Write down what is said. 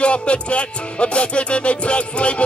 Off the decks, I'm decking and execs label.